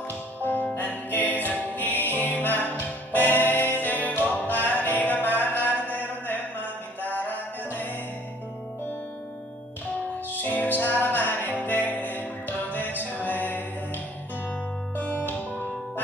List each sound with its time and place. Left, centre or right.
0.4 s music: left
10.3 s music: left
15.0 s music: left